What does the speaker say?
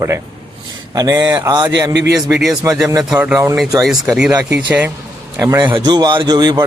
પડે. અને આ જે એમબીબીએસ બીડીએસમાં જેમને થર્ડ રાઉન્ડની ચોઈસ કરી રાખી છે, એમણે હજુ વાર જોવી પડે.